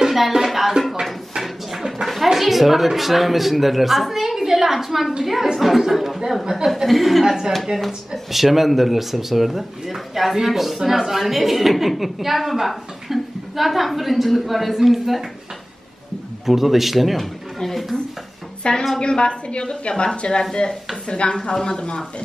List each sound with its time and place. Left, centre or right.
0.0 s music: centre
0.5 s a sound: centre
2.2 s speech: centre
16.4 s speech: centre
17.6 s a sound: centre
18.6 s a woman's voice: left